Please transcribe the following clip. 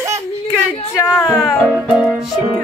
Good job.